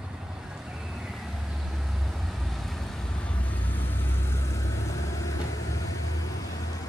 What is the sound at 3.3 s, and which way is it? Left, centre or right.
Vehicle, centre.